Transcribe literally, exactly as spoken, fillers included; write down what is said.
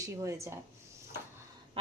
হয়ে যায়।